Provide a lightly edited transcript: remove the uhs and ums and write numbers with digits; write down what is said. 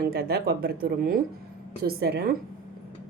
కదా కొబ్బరి తురుము చూసారా.